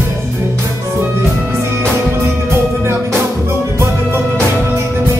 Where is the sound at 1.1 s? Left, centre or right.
Right.